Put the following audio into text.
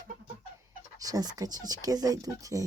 Зараз качечки зайдуть, я.